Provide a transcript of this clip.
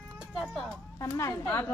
చేస్తా.